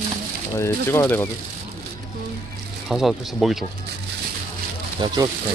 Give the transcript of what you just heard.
아, 얘 찍어야 되거든. 가서 앞에서 먹이 줘. 내가 찍어줄 테니까.